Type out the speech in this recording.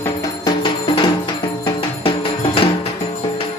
(no speech)